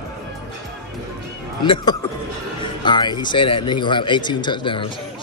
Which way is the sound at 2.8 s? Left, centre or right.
Centre.